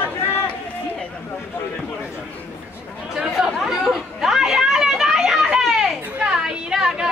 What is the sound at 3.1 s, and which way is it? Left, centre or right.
Chatter, centre.